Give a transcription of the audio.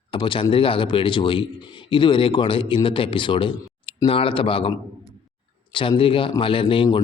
അപ്പോൾ ചന്ദ്രിക ആകെ പേടിച്ചു പോയി. ഇതുവരേക്കുമാണ് ഇന്നത്തെ എപ്പിസോഡ്. നാളത്തെ ഭാഗം ചന്ദ്രിക മലരിനെയും കൊണ്ട്.